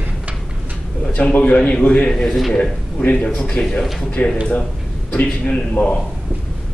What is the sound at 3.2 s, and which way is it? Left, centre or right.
A man's voice, left.